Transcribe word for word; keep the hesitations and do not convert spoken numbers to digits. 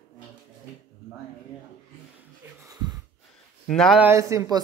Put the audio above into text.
Nada es imposible.